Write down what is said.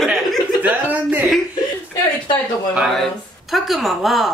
くだらねえ。では行きたいと思います。たくまは。